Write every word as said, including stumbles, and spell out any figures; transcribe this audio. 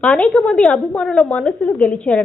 అనేక మంది అభిమానుల మనసులు గెలిచారు.